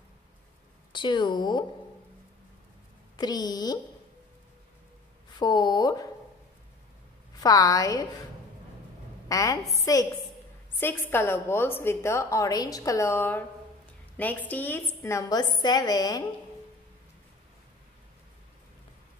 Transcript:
2, 3, 4, 5 and 6. 6 color balls with the orange color. Next is number 7.